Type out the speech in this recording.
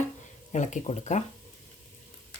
ഇളക്കി കൊടുക്കാം.